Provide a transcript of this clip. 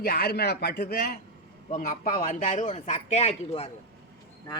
யார் மேலே பட்டுது? உங்கள் அப்பா வந்தார், உன்னை சக்கையாக்கிடுவார். நான்.